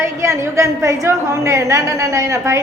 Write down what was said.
આવી ગયા ને યુગાંતભાઈ જો અમને નાના નાના એના ભાઈ.